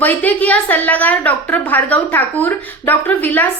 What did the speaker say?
वैद्यकीय सल्लागार doctor Bhargava Thakur, doctor Vilas.